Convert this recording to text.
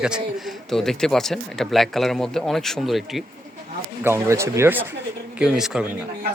ঠিক আছে, তো দেখতে পাচ্ছেন এটা ব্ল্যাক কালারের মধ্যে অনেক সুন্দর একটি গাউন রয়েছে ভিউয়ার্স, কেউ মিস করবেন না।